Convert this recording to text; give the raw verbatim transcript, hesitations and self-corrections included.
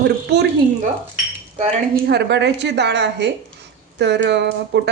भरपूर हिंग, कारण ही हरभऱ्याची डाळ आहे तर पोटा.